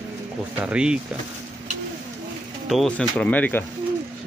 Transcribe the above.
Costa Rica, todo Centroamérica.